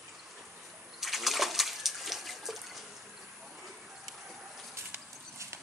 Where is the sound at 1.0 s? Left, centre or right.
Centre.